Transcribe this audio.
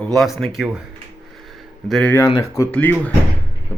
Власників дерев'яних котлів.